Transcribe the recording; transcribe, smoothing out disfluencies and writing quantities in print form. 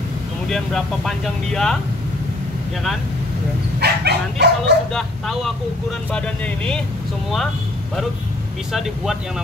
Kemudian berapa panjang dia, ya kan? Ya. Nah, nanti kalau sudah tahu aku ukuran badannya ini semua, baru bisa dibuat yang namanya.